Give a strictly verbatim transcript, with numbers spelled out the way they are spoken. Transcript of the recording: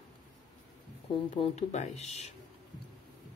Com um ponto baixo.